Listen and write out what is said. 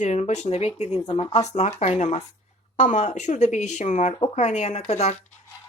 Tencerenin başında beklediğim zaman asla kaynamaz. Ama şurada bir işim var. O kaynayana kadar.